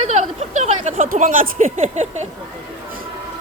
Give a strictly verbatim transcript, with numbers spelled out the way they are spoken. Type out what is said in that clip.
들어가지 팍 들어가니까 더 도망가지.